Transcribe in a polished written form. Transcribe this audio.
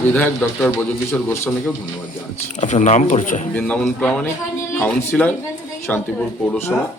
বিধায়ক ডক্টর ব্রজকিশোর গোস্বামীকেও ধন্যবাদ জানাচ্ছি। আপনার নাম পরিচয়? বৃন্দাবন প্রামাণিক, কাউন্সিলর, শান্তিপুর পৌরসভা।